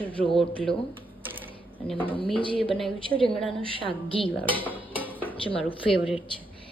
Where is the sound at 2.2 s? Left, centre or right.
Centre.